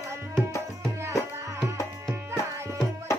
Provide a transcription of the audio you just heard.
हलूरावा। काहे।